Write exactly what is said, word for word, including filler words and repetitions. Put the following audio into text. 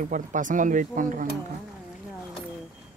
பசங்க வந்து வெயிட் பண்ணுறாங்க.